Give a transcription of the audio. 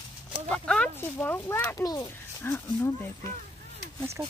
But Auntie won't let me. No, baby. Let's go.